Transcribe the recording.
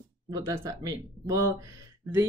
What does that mean? Well, the